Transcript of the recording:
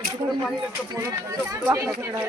वाकडा तिकडं.